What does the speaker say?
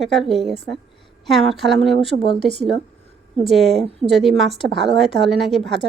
একাকার হয়ে গেছে। হ্যাঁ, আমার খালামণি অবশ্য বলতেছিল যে যদি মাছটা ভালো হয় তাহলে নাকি ভাজা।